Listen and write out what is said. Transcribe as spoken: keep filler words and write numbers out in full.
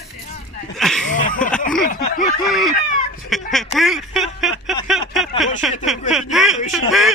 Больше я это не буду.